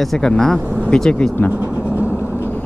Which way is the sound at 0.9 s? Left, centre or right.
Centre.